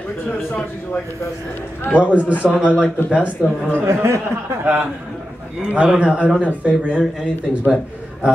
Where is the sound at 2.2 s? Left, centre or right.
Right.